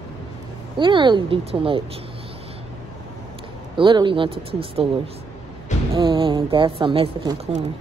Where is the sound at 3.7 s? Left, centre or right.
Centre.